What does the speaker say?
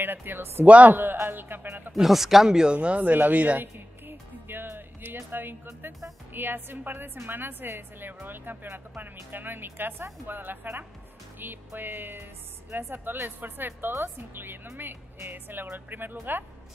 Ir a ti al campeonato. Los cambios, ¿no? De la vida. Yo dije, ¿qué? Yo ya estaba bien contenta. Y hace un par de semanas se celebró el campeonato panamericano en mi casa, en Guadalajara. Y pues gracias a todo el esfuerzo de todos, incluyéndome, se logró el primer lugar.